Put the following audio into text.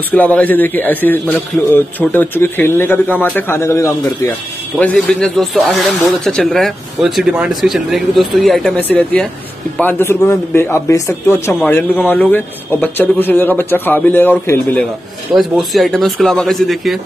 उसके अलावा कैसे देखिए ऐसे मतलब छोटे बच्चों के खेलने का भी काम आता है, खाने का भी काम करती है। तो वैसे ये बिजनेस दोस्तों आज टाइम बहुत अच्छा चल रहा है, बहुत अच्छी डिमांड इसकी चल रही है, क्योंकि दोस्तों ये आइटम ऐसी रहती है कि 5-10 रुपए में आप बेच सकते हो, अच्छा मार्जिन भी कमा लोगे और बच्चा भी खुश हो जाएगा, बच्चा खा भी लेगा और खेल भी लेगा। तो ऐसे बहुत सी आइटम है। उसके अलावा कैसे देखिए।